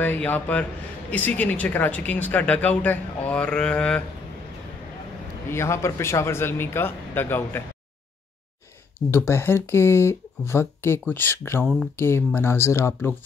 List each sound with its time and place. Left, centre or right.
0.0 s speech: left
5.5 s speech: left
9.1 s speech: left
11.6 s speech: centre
12.0 s speech: left